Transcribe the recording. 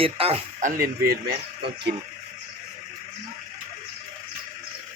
อ่ะ อันเล่นเวทไหม ต้องกิน